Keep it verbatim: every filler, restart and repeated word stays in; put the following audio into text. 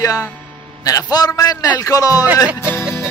Nella forma e nel colore.